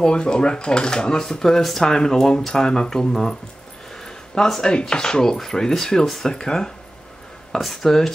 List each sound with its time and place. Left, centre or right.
0.0 s speech: left
3.9 s a sound: centre
4.7 s speech: left; by 6.3 s centre
6.3 s speech: centre